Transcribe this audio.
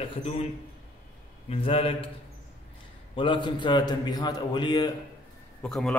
يتأكدون من ذلك، ولكن كتنبيهات أولية وكملاحظات.